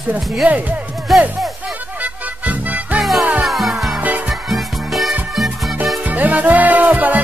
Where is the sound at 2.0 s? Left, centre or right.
Right.